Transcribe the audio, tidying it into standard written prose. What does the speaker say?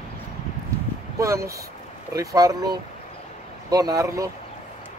Podemos rifarlo, donarlo.